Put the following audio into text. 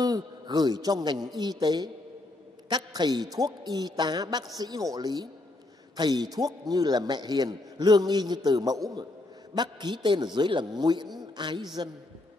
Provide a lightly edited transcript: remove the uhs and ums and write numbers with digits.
Gửi cho ngành y tế, các thầy thuốc, y tá, bác sĩ, hộ lý. Thầy thuốc như là mẹ hiền, lương y như từ mẫu mà. Bác ký tên ở dưới là Nguyễn Ái Dân.